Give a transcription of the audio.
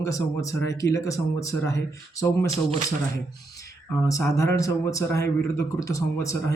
संवत्सर आहे, किलक संवत्सर आहे, सौम्य संवत्सर आहे, साधारण संवत्सर आहे, विरुद्धकृत संवत्सर आहे.